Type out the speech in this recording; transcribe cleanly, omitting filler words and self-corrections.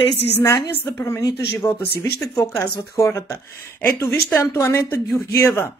Тези знания, за да промените живота си. Вижте какво казват хората. Ето, вижте Антоанета Георгиева.